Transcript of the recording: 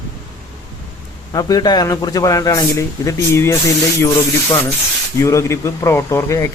അപ്പോൾ ഈ ടയറിനെ കുറിച്ച് പറയാനായിട്ടാണെങ്കിൽ ഇത് TVSന്റെ യൂറോ ഗ്രിപ്പാണ്. Euro grip പ്രോട്ടോർക്ക്.